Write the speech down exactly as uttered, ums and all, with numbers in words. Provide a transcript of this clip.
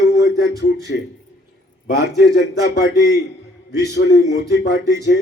હોય ત્યાં છૂટ છે. ભારતીય જનતા પાર્ટી વિશ્વની મોટી પાર્ટી છે.